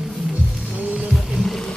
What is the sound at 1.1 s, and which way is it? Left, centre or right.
Music, centre.